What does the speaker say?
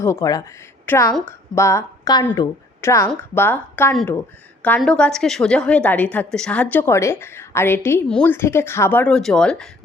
করা। ট্রাঙ্ক বা কাণ্ড, ট্রাঙ্ক বা কাণ্ড। কাণ্ড গাছকে সোজা হয়ে দাঁড়িয়ে থাকতে সাহায্য করে, আর এটি মূল থেকে খাবার ও জল।